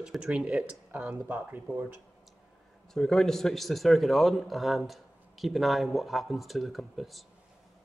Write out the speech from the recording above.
Between it and the battery board. So we're going to switch the circuit on and keep an eye on what happens to the compass.